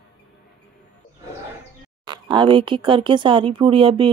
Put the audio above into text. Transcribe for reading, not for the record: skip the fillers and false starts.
अब एक एक करके सारी पूड़ियाँ बेल।